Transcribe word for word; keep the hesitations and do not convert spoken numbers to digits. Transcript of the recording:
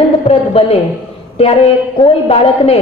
આનંદપ્રદ બને ત્યારે કોઈ બાળકને.